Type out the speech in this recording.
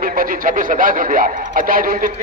25, 26, 27 रुपया, 28, 29।